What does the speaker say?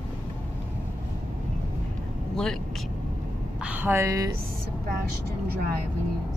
Look how Sebastian Drive. We need.